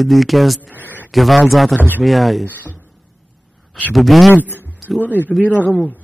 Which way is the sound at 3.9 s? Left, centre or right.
Centre.